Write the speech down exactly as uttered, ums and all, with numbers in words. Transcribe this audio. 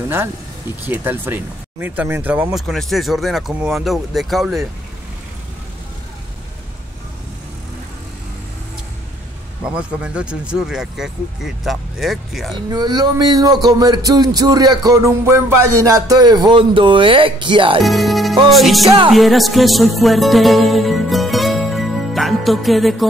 Y quieta el freno. Mirta, mientras vamos con este desorden acomodando de cable, vamos comiendo chunchurria, qué cuquita, eh, y no es lo mismo comer chunchurria con un buen vallenato de fondo, eh, Si supieras que soy fuerte, tanto que de